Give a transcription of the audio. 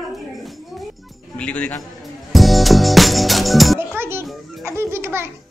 बिल्ली को दिखा। देखो ये अभी भी तो।